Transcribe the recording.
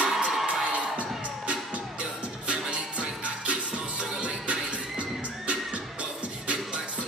To the pilot. Yeah, family tight, I keep small circle like island. Whoa, inbox full.